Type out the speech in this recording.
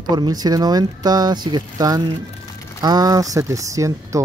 Por 1790, así que están a 700.